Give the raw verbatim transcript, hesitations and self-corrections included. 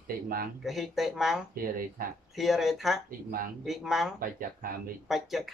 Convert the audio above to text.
តិមੰ កហិតិមੰ ធារេថ ធារេថ អ៊ិមੰ អ៊ិមੰ បច្ចខាមិ បច្ច។